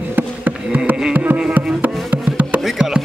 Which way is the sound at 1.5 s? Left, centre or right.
Right.